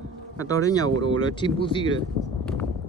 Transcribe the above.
အတီဒ်ညၣ်အိၣ်တအိၣ်လၢထံဘူးသံကဒီး.